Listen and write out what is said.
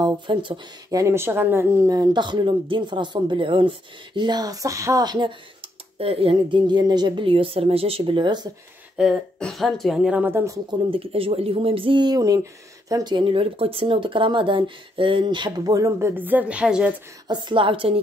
فهمتوا؟ يعني ماشي غندخلوا لهم الدين في راسهم بالعنف، لا صحة حنا يعني الدين ديالنا جا باليسر ما جاش بالعسر. فهمتوا؟ يعني رمضان نخلقوا لهم ديك الأجواء اللي هما مزيونين، فهمتوا؟ يعني الولاد بقاو يتسناو داك رمضان، نحببوه لهم بزاف الحاجات. الصلاة عاوتاني.